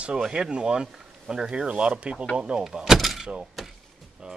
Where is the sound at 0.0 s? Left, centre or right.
Centre.